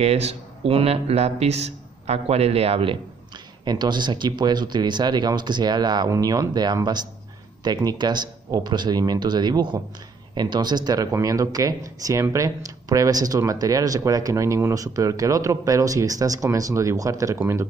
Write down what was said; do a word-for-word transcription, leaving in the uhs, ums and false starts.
Que es un lápiz acuareleable. Entonces aquí puedes utilizar, digamos que sea la unión de ambas técnicas o procedimientos de dibujo. Entonces te recomiendo que siempre pruebes estos materiales. Recuerda que no hay ninguno superior que el otro, pero si estás comenzando a dibujar te recomiendo.